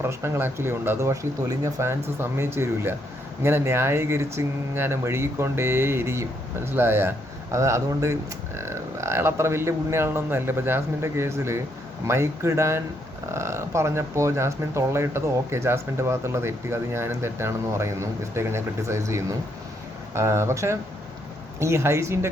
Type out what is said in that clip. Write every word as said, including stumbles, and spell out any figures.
പ്രശ്നങ്ങൾ ആക്ച്വലി ഉണ്ട്. അത് പക്ഷേ ഈ തൊലിഞ്ഞ ഫാൻസ് സമ്മതിച്ചു തരില്ല. ഇങ്ങനെ ന്യായീകരിച്ച് ഇങ്ങനെ മെഴുകിക്കൊണ്ടേയിരിക്കും, മനസ്സിലായ? അത് അതുകൊണ്ട് അയാളത്ര വലിയ പുണ്യാളനൊന്നും അല്ല. ഇപ്പോൾ ജാസ്മിന്റെ കേസിൽ മൈക്കിടാൻ പറഞ്ഞപ്പോൾ ജാസ്മിൻ തൊള്ളയിട്ടത് ഓക്കെ, ജാസ്മിന്റെ ഭാഗത്തുള്ള തെറ്റ്, അത് ഞാനും തെറ്റാണെന്ന് പറയുന്നു, മിസ്റ്റേക്ക് ഞാൻ ക്രിട്ടിസൈസ് ചെയ്യുന്നു. പക്ഷേ ഈ ഹൈജീന്റെ.